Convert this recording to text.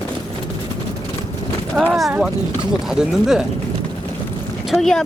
아, 완전히 그거 다 됐는데. 저기.